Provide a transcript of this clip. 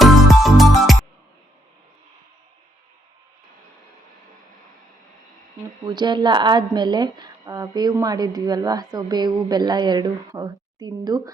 ಪೂಜೆ ಎಲ್ಲ ಆದಮೇಲೆ ಬೇವು ಮಾಡಿದ್ವಿ ಅಲ್ವಾ, ಸೊ ಬೇವು ಬೆಲ್ಲ ಎರಡು ತಿಂದು.